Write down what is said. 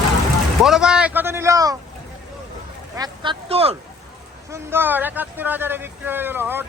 বড় ভাই কত নিল? 71। সুন্দর, 71,000-এ বিক্রি হয়ে গেল। হট।